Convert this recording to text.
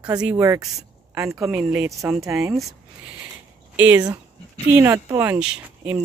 Because he works and come in late sometimes, is peanut punch. Him.